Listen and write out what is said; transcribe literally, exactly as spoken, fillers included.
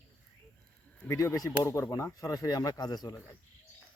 Video বেশি বড় করব না, সরাসরি আমরা কাজে চলে যাই।